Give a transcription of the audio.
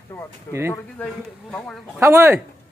Nhìn đi. Phong ơi.